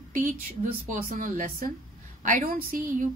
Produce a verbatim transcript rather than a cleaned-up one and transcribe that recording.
Teach this person a lesson. I don't see you.